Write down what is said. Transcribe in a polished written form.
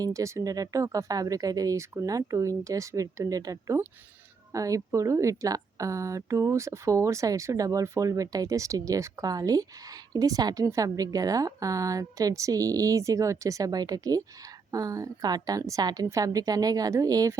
Inches ఉండేటట్టు ఒక fabric అయితే తీసుకున్నా, 2 ఇంచెస్ విడ్త్ ఉండేటట్టు. ఇప్పుడు ఇట్లా 4 sides double fold పెట్టి అయితే స్టిచ్ చేసుకోవాలి. ఇది సాటిన్ ఫ్యాబ్రిక్ కదా, థ్రెడ్స్ ఈజీగా వచ్చేసాయి బయటకి. Cotton satin fabric అనే కాదు, ఏ.